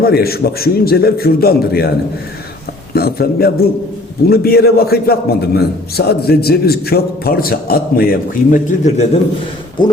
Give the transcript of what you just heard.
Var ya şu bak şu inceler kürdandır yani. Ne yapayım ya bunu bir yere bakıp bakmadım ben. Sadece ceviz kök parça atmaya kıymetlidir dedim. Bunu